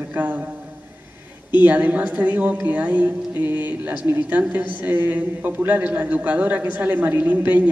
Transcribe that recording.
Y además te digo que hay las militantes populares, la educadora que sale, Marilín Peña.